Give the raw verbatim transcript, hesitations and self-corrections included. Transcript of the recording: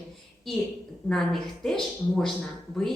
І на них теж можна.